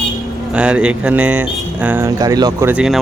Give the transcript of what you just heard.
আর এখানে গাড়ি লক করেছে কিনা।